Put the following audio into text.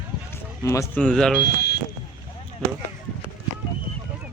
મસ્ત નજારો. જો.